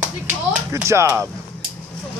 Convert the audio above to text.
Good job.